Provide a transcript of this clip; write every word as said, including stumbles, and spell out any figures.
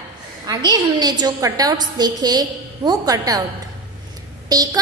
आगे हमने जो कटआउट्स देखे, वो कटआउट टेकन।